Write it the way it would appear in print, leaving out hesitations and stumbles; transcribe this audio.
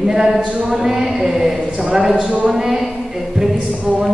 Nella regione, diciamo, la regione predispone.